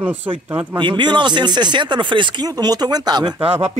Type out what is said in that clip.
Não sou tanto, mas em 1960, no fresquinho, o motor aguentava. Aguentava.